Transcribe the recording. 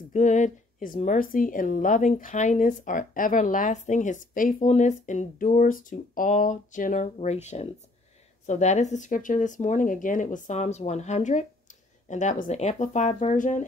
Good. His mercy and loving kindness are everlasting. His faithfulness endures to all generations. So that is the scripture this morning. Again, it was Psalms 100, and that was the Amplified version.